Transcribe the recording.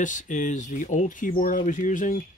This is the old keyboard I was using.